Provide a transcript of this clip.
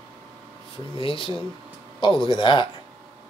Freemason. Oh, look at that.